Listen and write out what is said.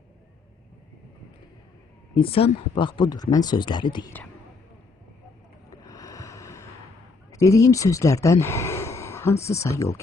İnsan bax budur, mən sözləri deyirəm. Dediyim sözlərdən hansısa yol.